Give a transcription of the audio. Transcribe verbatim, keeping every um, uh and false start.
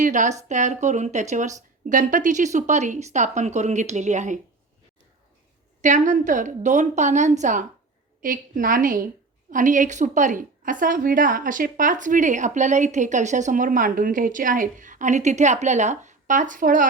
रास तयार करून त्याच्यावर गणपतीची सुपारी स्थापन करून घेतलेली आहे. त्यानंतर दोन पानांचा एक नाणे आणि एक सुपारी असा विडा, असे पाच विडे आपल्याला इथे कलशासमोर मांडून घ्यायचे आहेत आणि तिथे आपल्याला पाच फळं.